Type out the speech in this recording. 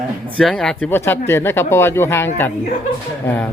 เสียงอาจจะว่าชัดเจนนะครับ เพราะว่าอยู่ห่างกัน